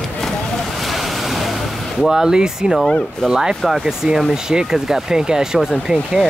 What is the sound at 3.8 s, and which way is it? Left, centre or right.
Speech, centre.